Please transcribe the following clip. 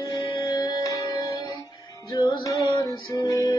जो जोर से।